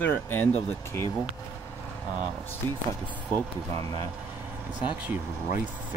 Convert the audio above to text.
Other end of the cable, see if I can focus on that. It's actually right